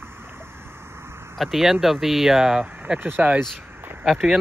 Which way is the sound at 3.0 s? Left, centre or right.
Right.